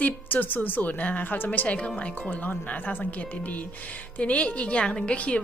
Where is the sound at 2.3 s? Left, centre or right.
Left.